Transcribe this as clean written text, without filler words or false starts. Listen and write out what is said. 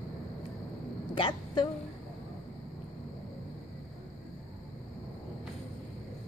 Gato.